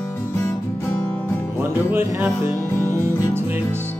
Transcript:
And wonder what happened betwixt.